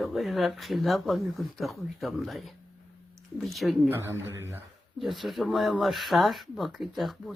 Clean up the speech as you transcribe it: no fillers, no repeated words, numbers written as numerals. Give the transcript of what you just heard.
Error খিলাফ আমি কোনটা কইতাম নাই, বুঝছেন নি? আলহামদুলিল্লাহ। যত সময় আমার শ্বাস বাকি থাকবো।